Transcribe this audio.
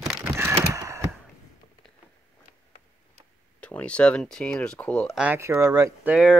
2017, there's a cool little Acura right there.